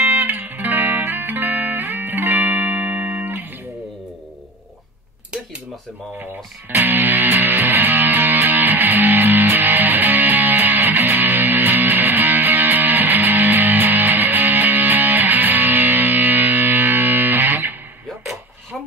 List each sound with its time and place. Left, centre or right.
0.0 s music: right
6.7 s music: right